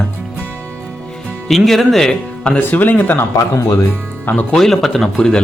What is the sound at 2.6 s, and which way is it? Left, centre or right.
Speech, left.